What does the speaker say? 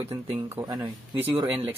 Yung tingin ko, ano eh, hindi siguro NLEX.